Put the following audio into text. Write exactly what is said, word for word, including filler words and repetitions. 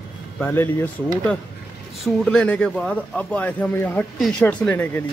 पहले लिए suit, suit लेने के बाद अब आए थे हम यहाँ टी शर्ट्स लेने के लिए।